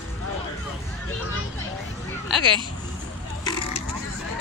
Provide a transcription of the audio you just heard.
Okay.